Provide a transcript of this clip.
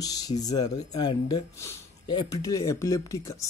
Seizure and epilepticus.